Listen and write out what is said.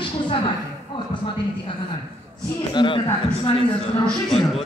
Собаки. Вот, посмотрите, как она тесненько так прислонилась к нарушителю.